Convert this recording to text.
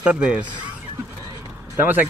Tardes. Estamos aquí.